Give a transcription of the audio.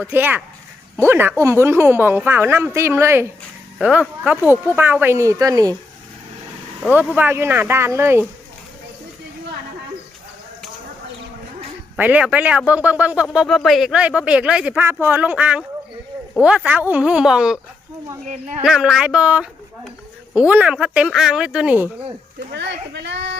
แท้ บุญน่ะ อุ้มบุญฮู้หม่องฟ้าวนำทีมเลย เออ เขาผูกผู้บ่าวไว้นี่ตัวนี้ เออ ผู้บ่าวอยู่หน้าด่านเลย ไปแล้ว ไปแล้ว เบิ่ง เบิ่ง เบิ่ง บ่เบรกเลย บ่เบรกเลย สิพาพ่อลงอ่าง โอ้ สาวอุ้มฮู้หม่อง ฮู้หม่องเล่นแล้ว น้ำหลายบ่ โอ้ น้ำเขาเต็มอ่างเลยตัวนี้ ขึ้นไปเลย ขึ้นไปเล